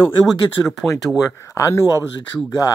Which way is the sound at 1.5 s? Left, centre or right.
Left.